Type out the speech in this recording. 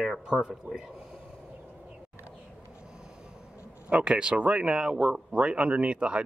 There perfectly. Okay, so right now we're right underneath the